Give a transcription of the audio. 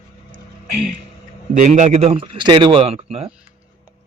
దేని తాకిద్దాం అనుకున్నా? స్టేట్కి పోదాం అనుకున్నా.